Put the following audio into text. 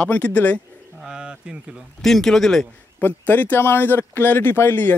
आपण किती दिलंय? 3 किलो. 3 किलो दिलंय. पण तरी त्या मानाने जर क्लॅरिटी पाहिली.